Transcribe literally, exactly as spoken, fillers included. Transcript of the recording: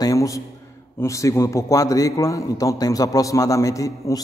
Temos um segundo por quadrícula, então temos aproximadamente um